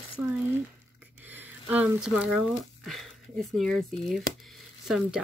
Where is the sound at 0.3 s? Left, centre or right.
Centre.